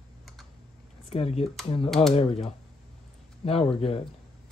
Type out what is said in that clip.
It's got to get in the, oh, there we go. Now we're good.